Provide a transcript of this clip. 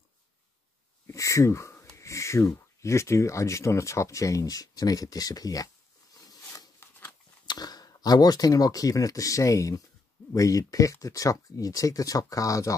Shoo, shoo. You just do, I just done a top change to make it disappear. I was thinking about keeping it the same, where you'd pick the top, you'd take the top card off.